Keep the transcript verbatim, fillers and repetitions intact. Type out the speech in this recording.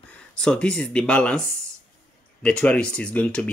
So this is the balance the tourist is going to be.